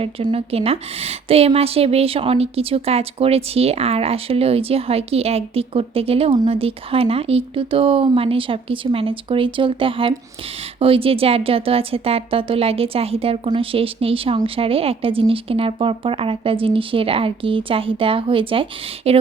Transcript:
জন্য কেনা। তো এ মাসে বেশ অনেক কিছু কাজ করেছি। আর আসলে ওই যে হয় কি, একদিক করতে গেলে অন্য দিক হয় না, একটু তো মানে সব কিছু ম্যানেজ করেই চলতে হয়। ওই যে যার যত আছে তার তত লাগে, চাহিদার কোনো শেষ নেই সংসারে। একটা জিনিস কেনার পর পর আর একটা জিনিসের আর কি চাহিদা হয়ে যায়।